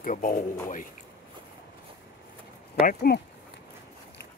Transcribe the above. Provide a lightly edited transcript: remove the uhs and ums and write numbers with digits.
Good boy. Right, come on.